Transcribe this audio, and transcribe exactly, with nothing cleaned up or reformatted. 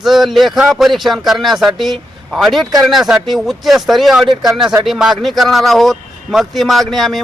लेखा परीक्षण करण्यासाठी, ऑडिट करण्यासाठी, उच्चस्तरीय ऑडिट करण्यासाठी मागणी करणार आहोत. मग ती मागणी आम्ही.